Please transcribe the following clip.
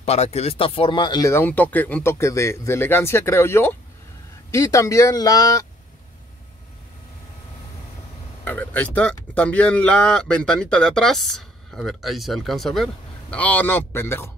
Para que de esta forma le da un toque de elegancia, creo yo. Y también la... A ver, ahí está. También la ventanita de atrás. A ver, ahí se alcanza a ver. No, no, pendejo.